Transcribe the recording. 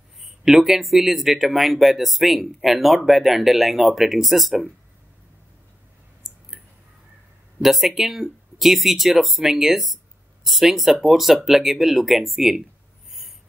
Look and feel is determined by the Swing and not by the underlying operating system. The second key feature of Swing is Swing supports a pluggable look and feel.